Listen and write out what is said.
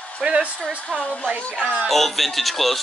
What are those stores called? Like, Old vintage clothes.